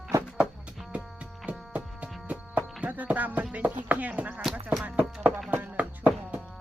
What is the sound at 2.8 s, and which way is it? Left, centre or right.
Music, right.